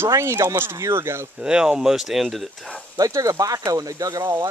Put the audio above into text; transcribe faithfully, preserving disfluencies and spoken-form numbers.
Drained almost a year ago. They almost ended it. They took a backhoe and they dug it all out.